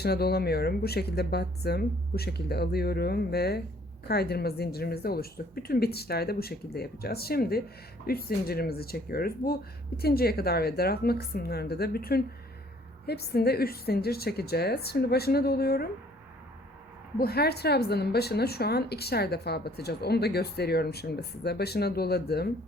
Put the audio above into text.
Başına dolamıyorum. Bu şekilde battım. Bu şekilde alıyorum ve kaydırma zincirimizi oluşturduk. Bütün bitişlerde bu şekilde yapacağız. Şimdi 3 zincirimizi çekiyoruz. Bu bitinceye kadar ve daraltma kısımlarında da bütün hepsinde 3 zincir çekeceğiz. Şimdi başına doluyorum. Bu her trabzanın başına şu an ikişer defa batacağız. Onu da gösteriyorum şimdi size. Başına doladım.